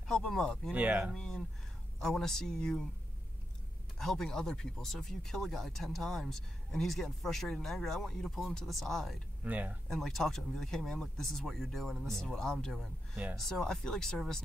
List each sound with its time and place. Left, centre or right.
0.1 s speech: centre
0.7 s speech: right
1.1 s speech: centre
4.0 s speech: centre
9.4 s speech: right
9.8 s speech: centre
12.7 s speech: centre
13.4 s speech: centre